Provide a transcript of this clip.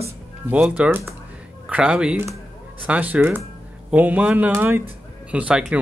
Voltorb, Krabby, Sandshrew, Omanyte, un Cycling.